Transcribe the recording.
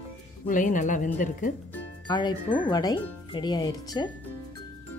உள்ளேயும் நல்லா வெந்திருக்கு. வாழைப்பூ வடை ரெடி ஆயிடுச்சு.